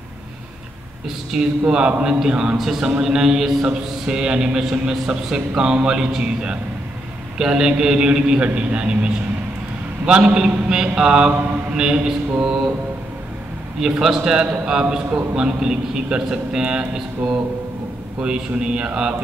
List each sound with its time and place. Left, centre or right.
1.0 s a man's voice: centre
2.5 s a man's voice: centre
13.7 s a man's voice: centre